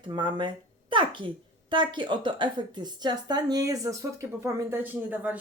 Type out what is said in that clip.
Mamy taki. Taki oto efekt jest ciasta. Nie jest za słodkie, bo pamiętajcie, nie dawaliśmy.